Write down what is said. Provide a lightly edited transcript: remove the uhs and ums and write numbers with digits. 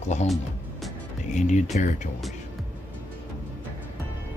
Oklahoma, the Indian Territories.